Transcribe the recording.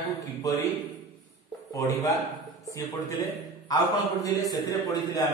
କିପରି ପଢିବା ସିଏ ପଢିଥିଲେ। ଆଉ କଣ ପଢିଥିଲେ? ସେଥିରେ ପଢିଥିଲେ।